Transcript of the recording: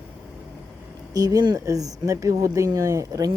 І він на півгодини раніше.